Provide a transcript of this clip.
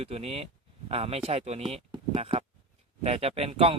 ตัวนี้ ไม่ใช่ตัวนี้นะครับ แต่จะเป็นกล้อง